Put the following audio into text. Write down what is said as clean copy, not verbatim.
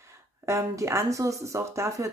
Die Ansuz ist auch dafür